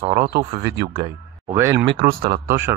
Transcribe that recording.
سعراته في فيديو الجاي. وباقي ال macros 13.